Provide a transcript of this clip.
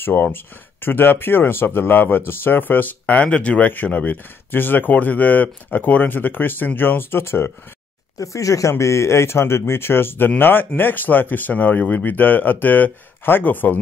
Swarms to the appearance of the lava at the surface and the direction of it. This is according to the Kristín Jónsdóttir. The fissure can be 800 meters. The next likely scenario will be at the Hagafell.